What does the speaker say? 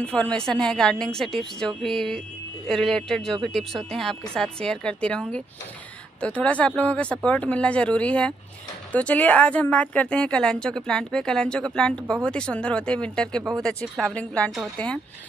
Information है, gardening से tips जो भी रिलेटेड जो भी टिप्स होते हैं आपके साथ शेयर करती रहूँगी। तो थोड़ा सा आप लोगों का सपोर्ट मिलना ज़रूरी है। तो चलिए आज हम बात करते हैं कलांचो के प्लांट पे। कलांचो के प्लांट बहुत ही सुंदर होते हैं, विंटर के बहुत अच्छे फ्लावरिंग प्लांट होते हैं।